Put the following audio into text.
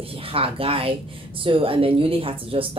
Her guy. So, and then Yuli had to just